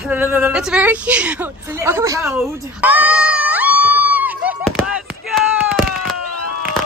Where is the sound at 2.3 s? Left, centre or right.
Centre.